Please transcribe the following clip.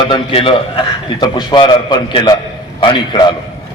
केलं, तिथं पुष्पहार अर्पण केला आणि इकडे आलो.